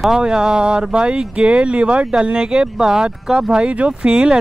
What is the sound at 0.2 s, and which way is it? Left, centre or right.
Speech, centre.